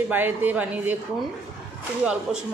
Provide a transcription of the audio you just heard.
বাড়িতে বানিয়ে দেখুন, খুবই অল্প সময়।